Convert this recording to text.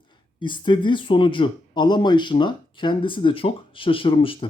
İstediği sonucu alamayışına kendisi de çok şaşırmıştı.